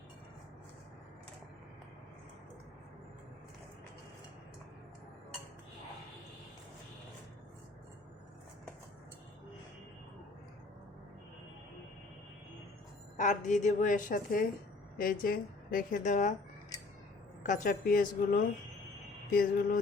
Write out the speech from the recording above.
আর দিয়ে দেবো এর সাথে এই যে রেখে দেওয়া কাঁচা পেঁয়াজগুলো।